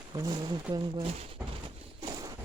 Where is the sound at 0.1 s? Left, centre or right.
Centre.